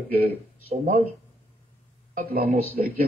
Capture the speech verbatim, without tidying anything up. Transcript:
Chômage. L'annonce.